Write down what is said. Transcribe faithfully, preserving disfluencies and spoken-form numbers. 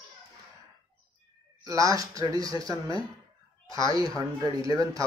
Last trading session में five hundred eleven.